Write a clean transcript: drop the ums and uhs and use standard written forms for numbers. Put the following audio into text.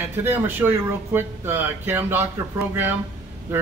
And today I'm going to show you real quick the CamDoctor program.